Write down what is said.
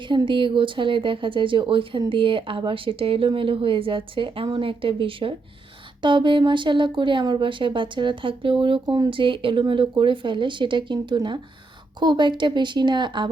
এখান দিয়ে গোছালে দেখা যায় যে ওইখান দিয়ে আবার সেটা এলোমেলো হয়ে যাচ্ছে, এমন একটা বিষয়। তবে মাশাআল্লাহ করে আমার বাসায় বাচ্চারা থাকলে ওরকম যে এলোমেলো করে ফেলে সেটা কিন্তু না, খুব একটা বেশি না।